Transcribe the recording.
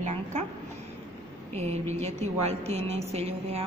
Blanca. El billete igual tiene sellos de